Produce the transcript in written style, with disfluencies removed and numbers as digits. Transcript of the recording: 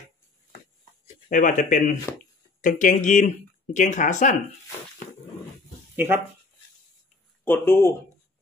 ไม่ว่าจะเป็น กางเกงยีนกางเกงขาสั้น นี่ครับ กดดู